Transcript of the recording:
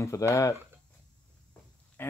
For that.